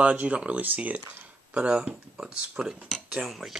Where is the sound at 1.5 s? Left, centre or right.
Right.